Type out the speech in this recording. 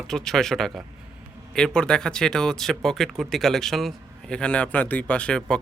মাত্র 600 টাকা। এরপর দেখাচ্ছে এটা হচ্ছে পকেট কুর্তি কালেকশন। এখানে আপনার দুই পাশে।